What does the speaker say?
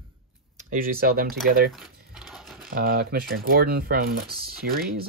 I usually sell them together. Commissioner Gordon from Series,